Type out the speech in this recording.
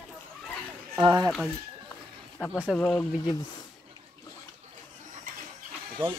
Ah, pag tapos sa mga videos. Ikaw.